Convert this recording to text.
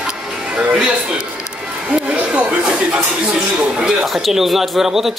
Приветствую. Вы хотите спросить, что у нас? А хотели узнать, вы работаете?